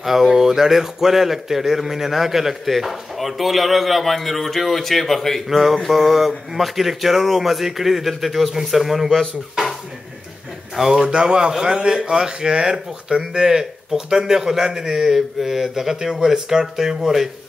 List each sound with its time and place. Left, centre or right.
0.0 s speech: centre
10.8 s a man's voice: centre